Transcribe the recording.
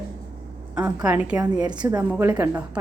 കാണിക്കാമെന്ന് വിചാരിച്ചു. ഇതാ മുകളിൽ കണ്ടോ.